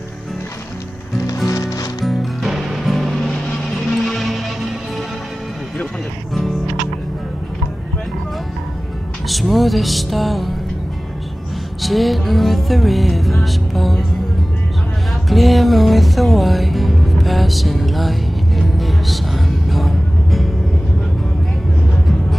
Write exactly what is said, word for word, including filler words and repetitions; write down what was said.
Smoothest stones, sitting with the river's bones, glimmer with the white of passing light in this unknown.